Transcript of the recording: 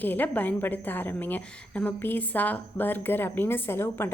பயன்படுத்த ஆரம்பிங்க. நம்ம பீஸா, பர்கர் அப்படின்னு செலவு பண்ணுற.